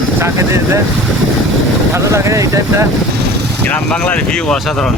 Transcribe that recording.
চা খেতে যেতে ভালো লাগে এই টাইমটা। গ্রাম বাংলার ভিউ অসাধারণ।